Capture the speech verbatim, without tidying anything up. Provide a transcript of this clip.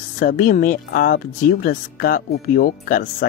सभी में आप जीव रस का उपयोग कर सकते।